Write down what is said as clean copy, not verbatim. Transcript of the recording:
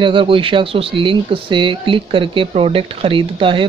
अगर कोई शख्स उस लिंक से क्लिक करके प्रोडक्ट ख़रीदता है।